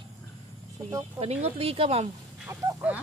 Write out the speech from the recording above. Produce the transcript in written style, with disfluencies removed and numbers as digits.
Sige. Paningot lagi ka, ma'am.